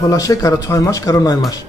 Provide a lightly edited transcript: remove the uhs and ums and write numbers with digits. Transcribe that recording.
ফল আসে, কারো 6 মাস, কারো 9 মাস।